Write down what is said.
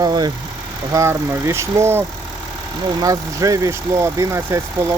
Гарно війшло. Ну, у нас вже війшло 11,5.